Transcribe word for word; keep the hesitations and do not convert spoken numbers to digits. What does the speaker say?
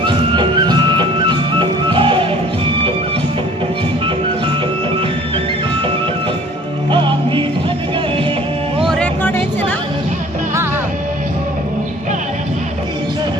हो, रेकॉर्ड हेच आहे ना? हा हा.